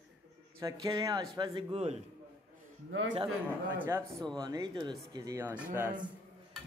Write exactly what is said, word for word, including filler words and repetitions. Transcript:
چاکر این آشپز گل. عجب عجب صبحانه‌ای درست کردی آشپز.